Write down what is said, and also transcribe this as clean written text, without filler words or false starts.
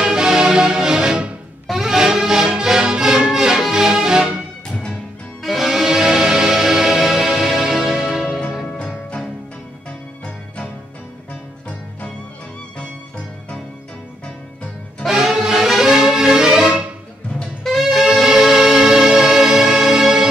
(no speech)